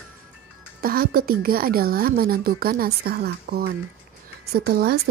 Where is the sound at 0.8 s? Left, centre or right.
Right.